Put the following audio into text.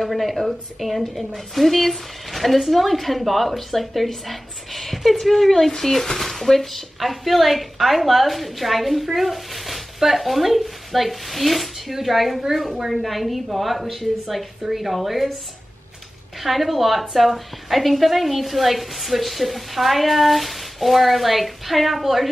Overnight oats and in my smoothies. And this is only 10 baht, which is like 30 cents. It's really, really cheap, which I feel like I love dragon fruit, but only like these two dragon fruit were 90 baht, which is like $3. Kind of a lot. So I think that I need to like switch to papaya or like pineapple or